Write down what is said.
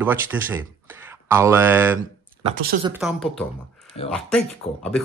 2-4. Ale na to se zeptám potom. Jo. A teďko, abychom